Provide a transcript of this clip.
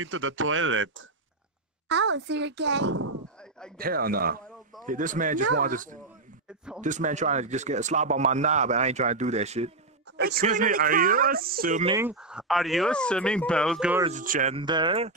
To the toilet. Oh, so you're gay? Hell no. Hey, this man just wanted to. This man trying to just get a slob on my knob, and I ain't trying to do that shit. Excuse me, are you assuming Belgore's gender?